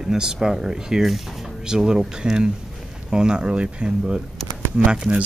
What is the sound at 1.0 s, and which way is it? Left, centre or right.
Speech, centre.